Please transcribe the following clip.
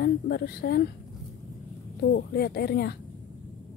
Barusan tuh lihat airnya.